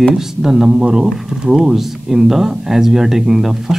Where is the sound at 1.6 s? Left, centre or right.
Centre.